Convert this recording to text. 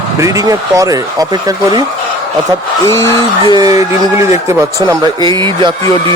ব্রিডিংয়ের পরে অপেক্ষা করি, অর্থাৎ এই যে ডিমগুলি দেখতে পাচ্ছেন, আমরা এই জাতীয় ডিম।